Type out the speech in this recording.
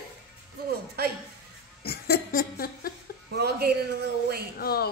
It's a little tight. We're all gaining a little weight. Oh.